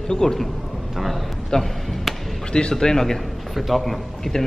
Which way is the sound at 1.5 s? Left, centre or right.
Left.